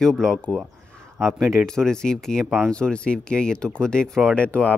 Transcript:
क्यों ब्लॉक हुआ? आपने 150 रिसीव किए, 500 रिसीव किए, ये तो खुद एक फ्रॉड है। तो आप।